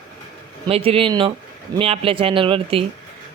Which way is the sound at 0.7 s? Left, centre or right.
Right.